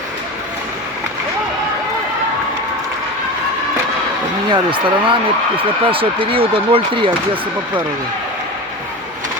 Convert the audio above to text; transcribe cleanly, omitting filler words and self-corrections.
Поміняли сторонами. Після першого періоду 0-3 Одеса попереду.